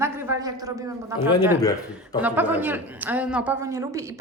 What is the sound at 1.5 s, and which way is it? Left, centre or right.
Speech, centre.